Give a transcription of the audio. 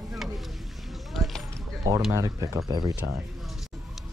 Automatic pickup every time.